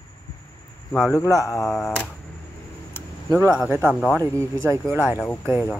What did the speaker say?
Mà nước lợ cái tầm đó thì đi cái dây cỡ này là ok rồi.